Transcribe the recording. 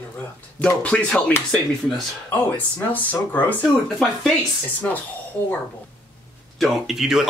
Interrupt. No, please help me. Save me from this. Oh, it smells so gross. Dude, that's my face. It smells horrible. Don't. If you do it,